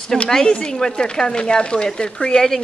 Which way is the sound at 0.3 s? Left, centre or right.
Centre.